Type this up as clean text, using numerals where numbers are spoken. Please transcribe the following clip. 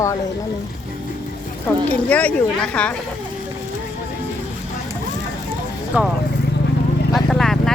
เลยนะนี่ ของกินเยอะอยู่นะคะ ก็ มาตลาดนัด